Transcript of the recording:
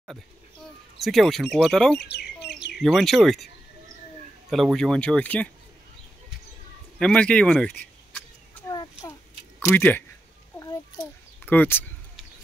ژٕ کیٛاہ وٕچھان؟ کوترو؟ یِوان چھِ أتھۍ۔ تَلہ وٕچھ، یِوان چھِ أتھۍ کینٛہہ۔ اَمہِ منٛز کیٛاہ یِوان أتھۍ؟ کۭتیٛاہ؟ کٔژ؟